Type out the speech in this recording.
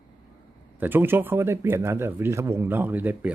แต่ช่วงชกเขาก็ได้เปรียบนะแต่วิถ้าวงนอกนี่ได้เปรียบ